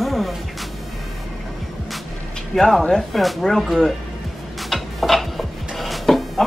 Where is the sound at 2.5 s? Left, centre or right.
Centre.